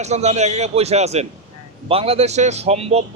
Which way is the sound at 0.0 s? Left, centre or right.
Centre.